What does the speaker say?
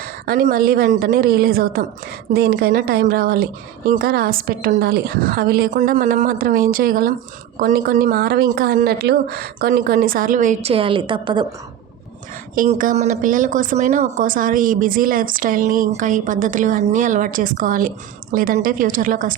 అని మళ్ళీ వెంటనే రియలైజ్ అవుతాం. దేనికైనా టైం రావాలి, ఇంకా రాసి పెట్టుండాలి. అవి లేకుండా మనం మాత్రం ఏం చేయగలం? కొన్ని కొన్ని మారవు ఇంకా అన్నట్లు కొన్ని కొన్నిసార్లు వెయిట్ చేయాలి, తప్పదు. ఇంకా మన పిల్లల కోసమైనా ఒక్కోసారి ఈ బిజీ లైఫ్ స్టైల్ని ఇంకా ఈ పద్ధతులు అన్నీ అలవాటు చేసుకోవాలి, లేదంటే ఫ్యూచర్లో కష్టం.